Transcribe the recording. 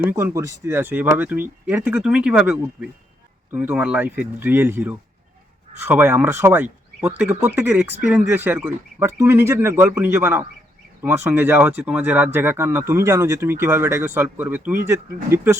তুমি কোন পরিস্থিতিতে আছো, এভাবে তুমি এর থেকে তুমি কীভাবে উঠবে। তুমি তোমার লাইফের রিয়েল হিরো। সবাই, আমরা সবাই প্রত্যেকে প্রত্যেকের এক্সপিরিয়েন্স দিয়ে শেয়ার করি, বাট তুমি নিজের গল্প নিজে বানাও। তোমার সঙ্গে যা হচ্ছে, তোমার যে রাত জাগা কান্না, তুমি জানো যে তুমি কীভাবে এটাকে সলভ করবে। তুমি যে ডিপ্রেশন।